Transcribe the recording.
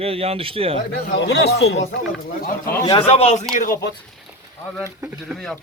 Yan düştü ya. Bu nasıl somun? Niyazi abi ağzını geri kapat. Abi ben dürümü yaptım.